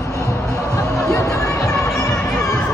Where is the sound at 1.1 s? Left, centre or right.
Left.